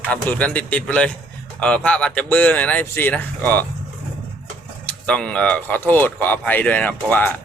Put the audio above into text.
ตามตูดกันติดๆไปเลยภาพอาจจะเบลอหน่อยนะ FC นะก็ ต้องขอโทษขออภัยด้วยนะครับ เพราะว่า